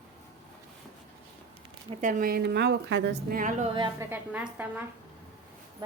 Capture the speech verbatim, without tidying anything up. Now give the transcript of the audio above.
અત્યારમાં એને માવો ખાધો છે ને. હાલો, હવે આપણે કાંઈક નાસ્તામાં.